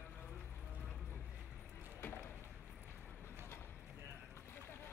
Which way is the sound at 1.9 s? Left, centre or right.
Left.